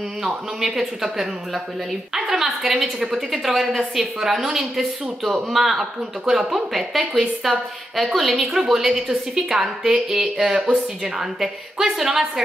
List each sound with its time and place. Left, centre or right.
0.2 s a woman's voice: centre
3.1 s a woman's voice: centre